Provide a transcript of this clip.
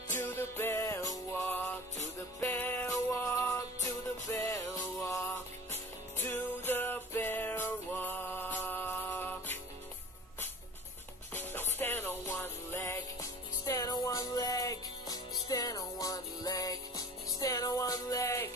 Do the bear walk, do the bear walk, do the bear walk, do the bear walk. Now stand on one leg, stand on one leg, stand on one leg, stand on one leg.